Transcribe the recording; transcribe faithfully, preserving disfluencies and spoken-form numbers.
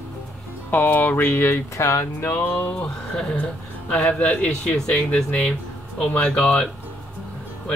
Oricano. I have that issue saying this name. Oh my god. What